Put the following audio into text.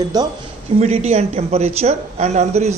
The humidity and temperature, and another is